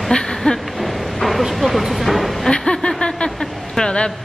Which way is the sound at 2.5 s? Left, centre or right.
Left.